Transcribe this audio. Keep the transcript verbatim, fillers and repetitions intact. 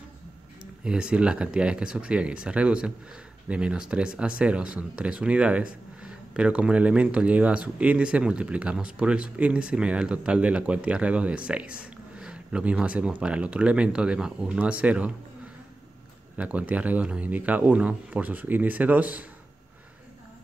Es decir, las cantidades que se oxidan y se reducen, de menos tres a cero son tres unidades, pero como el elemento lleva a su índice, multiplicamos por el subíndice y me da el total de la cuantía R dos de seis. Lo mismo hacemos para el otro elemento, de más uno a cero, la cuantía R dos nos indica uno por su subíndice dos.